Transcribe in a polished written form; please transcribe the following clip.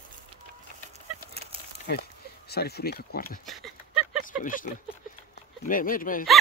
Hai, sare furnică coardă. Spălește. Mergi, mergi.